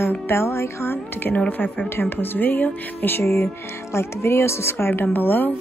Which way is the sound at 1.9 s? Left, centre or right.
Left.